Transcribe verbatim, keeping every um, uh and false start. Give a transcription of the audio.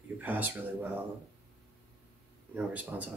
You pass really well. No response.